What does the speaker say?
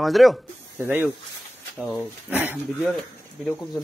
समझ रहे हो? তো যাই হোক, তো ভিডিও খুব জলদি।